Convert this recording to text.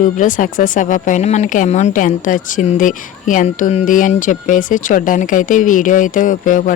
యూట్యూబ్లో సక్సెస్ అవ్వకపోయినా మనకి అమౌంట్ ఎంత వచ్చింది, ఎంత ఉంది అని చెప్పేసి చూడడానికి అయితే ఈ వీడియో అయితే ఉపయోగపడుతుంది.